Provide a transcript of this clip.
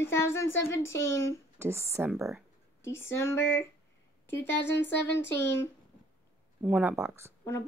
2017. December. December 2017. One Up Box.